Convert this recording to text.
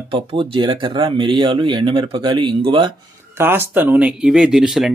పప్పు, జీలకర్ర, మిరియాలు, ఎండుమిరపకాయలు, ఇంగువ, కాస్త నూనె, ఇవే దినుసులండి.